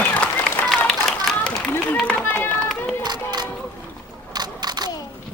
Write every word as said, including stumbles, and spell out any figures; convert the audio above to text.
조심해서 가요.